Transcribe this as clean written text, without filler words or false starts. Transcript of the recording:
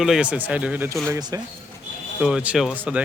চলে গেছে, সাইডে সাইডে চলে গেছে। তো হচ্ছে অবস্থা।